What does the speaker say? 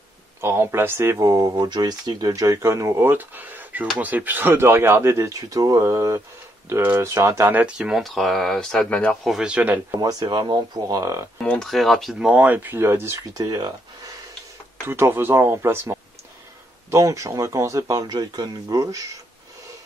Remplacer vos joysticks de Joy-Con ou autre. Je vous conseille plutôt de regarder des tutos sur internet qui montrent ça de manière professionnelle. Moi, c'est vraiment pour montrer rapidement et puis discuter tout en faisant le remplacement. Donc, on va commencer par le Joy-Con gauche.